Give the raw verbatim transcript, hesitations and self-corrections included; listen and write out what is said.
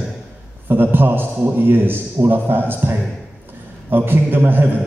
For the past forty years, all I felt is pain. O kingdom of heaven.